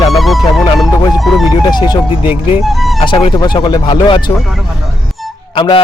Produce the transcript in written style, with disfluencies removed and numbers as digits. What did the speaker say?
জানাবো কেমন আনন্দ করেছি, পুরো ভিডিওটা শেষ অবধি দেখবে। আশা করি তোমরা সকলে ভালো আছো। আমরা।